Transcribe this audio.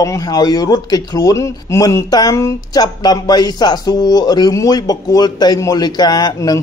ងហើយរត់គេចខ្លួនមិនតាមចាប់ដើម្បីសាកសួរឬមួយបកគលតេងមូលិកានិង។